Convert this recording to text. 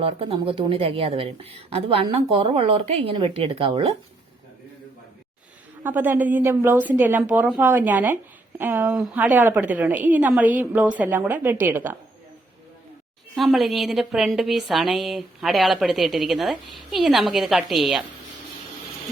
നമുക്ക് തുണി തികയാതെ വരും. അത് വണ്ണം കുറവുള്ളവർക്ക് ഇങ്ങനെ വെട്ടിയെടുക്കാവുള്ളൂ. അപ്പോൾ തന്നെ ഇതിന്റെ ബ്ലൗസിന്റെ എല്ലാം പുറംഭാഗം ഞാൻ അടയാളപ്പെടുത്തിയിട്ടുണ്ട്. ഇനി നമ്മൾ ഈ ബ്ലൗസ് എല്ലാം കൂടെ വെട്ടിയെടുക്കാം. നമ്മളിനി ഇതിന്റെ ഫ്രണ്ട് പീസാണ് ഈ അടയാളപ്പെടുത്തിയിട്ടിരിക്കുന്നത്. ഇനി നമുക്കിത് കട്ട് ചെയ്യാം.